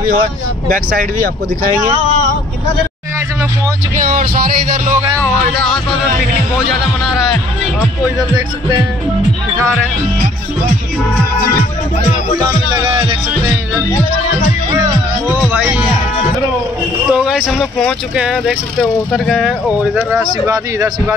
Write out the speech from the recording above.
भी हुआ, back side भी आपको दिखाएंगे। गाइस हम लोग पहुंच चुके हैं और सारे इधर लोग हैं और इधर आसपास में पिकनिक बहुत ज़्यादा मना रहा है। आपको इधर देख सकते हैं, दिखा रहे हैं, दुकान भी लगा है, देख सकते हैं इधर। ओ भाई, तो गाइस हम लोग पहुंच चुके हैं, देख सकते हैं उतर गए हैं। और इधर रहा शिवगादी, इधर शिवगादी।